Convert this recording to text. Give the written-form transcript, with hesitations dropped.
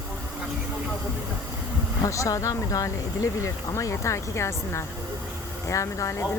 Aşağıdan müdahale edilebilir ama yeter ki gelsinler. Eğer müdahale